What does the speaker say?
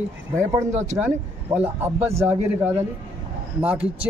భయపడవచ్చు కానీ వాళ్ళ అబ్బ జాగీరు కాదని మాకు ఇచ్చే.